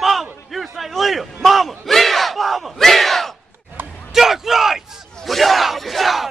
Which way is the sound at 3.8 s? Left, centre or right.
Right.